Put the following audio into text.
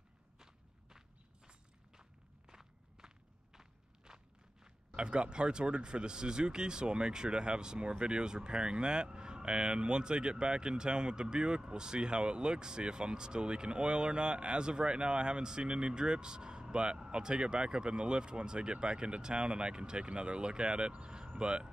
I've got parts ordered for the Suzuki, so I'll make sure to have some more videos repairing that. And once I get back in town with the Buick, we'll see how it looks, see if I'm still leaking oil or not. As of right now, I haven't seen any drips, but I'll take it back up in the lift once I get back into town and I can take another look at it. But